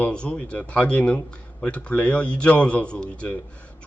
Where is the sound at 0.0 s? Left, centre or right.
Centre.